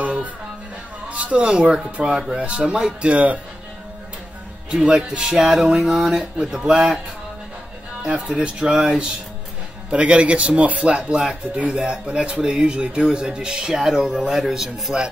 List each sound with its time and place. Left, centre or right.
0.0 s music: right
1.0 s a sound: right
2.0 s speech: centre
4.6 s speech: centre
6.0 s speech: centre
8.1 s speech: right